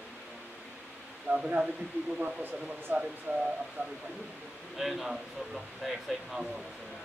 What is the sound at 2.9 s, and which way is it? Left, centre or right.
Speech, right.